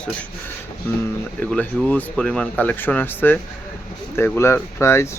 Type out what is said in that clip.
এগুলো হিউজ পরিমাণ কালেকশন আসছে। তো এগুলার প্রাইস।